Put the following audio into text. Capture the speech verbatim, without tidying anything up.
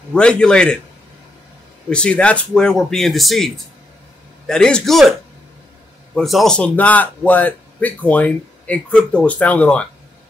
Regulated. We see that's where we're being deceived. That is good, but it's also not what Bitcoin and crypto was founded on.